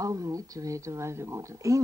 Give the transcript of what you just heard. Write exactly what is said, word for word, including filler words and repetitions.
Om niet te weten waar ze moeten.